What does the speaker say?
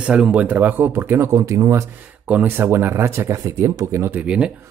Sale un buen trabajo, ¿por qué no continúas con esa buena racha que hace tiempo que no te viene?